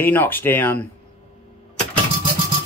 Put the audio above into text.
He knocks down.